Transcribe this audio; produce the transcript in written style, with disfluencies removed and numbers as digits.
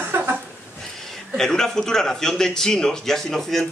En una futura nación de chinos, ya sin occidentales,